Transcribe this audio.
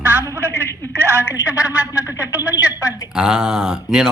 ఆమె కూడా కృష్ణ పరమాత్మకు చెప్పమని చెప్పండి. నేను.